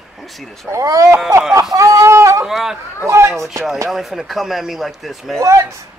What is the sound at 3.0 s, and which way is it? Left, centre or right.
Speech, right.